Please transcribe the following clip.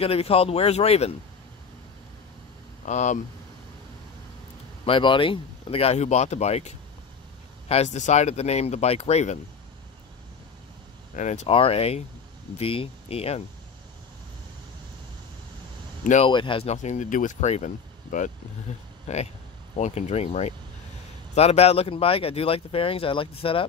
Going to be called Where's Raven? My buddy, the guy who bought the bike, has decided to name the bike Raven. And it's Raven. No, it has nothing to do with Craven, but hey, one can dream, right? It's not a bad looking bike. I do like the fairings. I like the setup.